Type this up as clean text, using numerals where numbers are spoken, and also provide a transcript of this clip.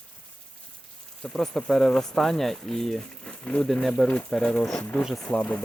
Це просто переростання, і люди не беруть переросшу, дуже слабо.